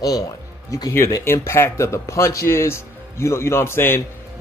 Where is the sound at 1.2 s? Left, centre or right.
Left.